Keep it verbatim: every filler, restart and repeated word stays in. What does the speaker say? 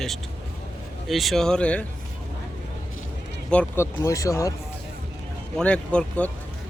এই শহরে বরকতময় শহর, অনেক বরকত।